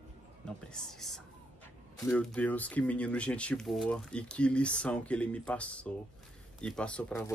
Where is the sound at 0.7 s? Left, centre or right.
Centre.